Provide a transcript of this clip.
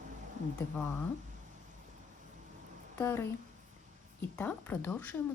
2, 3. І так продовжуємо.